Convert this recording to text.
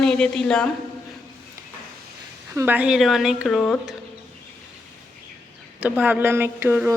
নেড়ে দিলাম। বাহিরে অনেক রোদ, তো ভাবলাম একটু রোদ।